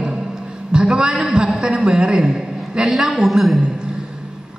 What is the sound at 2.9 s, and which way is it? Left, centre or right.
Speech, centre.